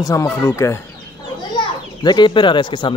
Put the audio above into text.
सा मखलूक है। देखिए ये फिर आ रहा है इसके सामने।